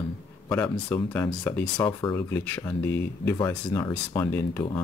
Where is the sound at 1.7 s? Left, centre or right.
Centre.